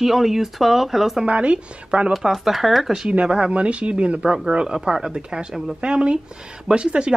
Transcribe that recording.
She only used 12. Hello, somebody. Round of applause to her, because she never have money. She being the broke girl, a part of the Cash Envelope family. But she said she got